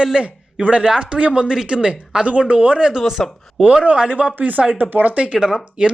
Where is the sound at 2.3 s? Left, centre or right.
Right.